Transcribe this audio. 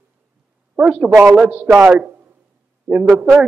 First of all, let's start in the third